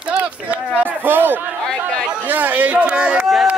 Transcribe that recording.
Pull. All right, guys. Yeah, AJ.